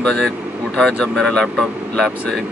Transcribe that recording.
बजे उठा जब मेरा लैपटॉप लैब से।